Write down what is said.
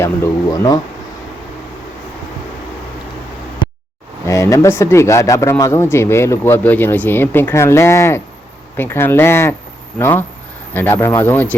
မလိုဘူးပေါ့နော်။နံပါတ်7ကဒါပထမဆုံးအကြိမ်ပဲလို့ကိုကပြောချင်လို့ရှိရင် เป็นครั้งแรก เป็นครั้งแรก နော်။ဒါပထမဆုံးအကြိမ်။